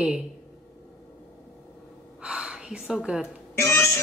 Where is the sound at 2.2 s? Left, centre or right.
Centre.